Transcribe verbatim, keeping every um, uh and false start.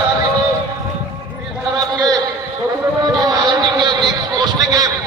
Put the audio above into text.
গোষ্ঠীকে।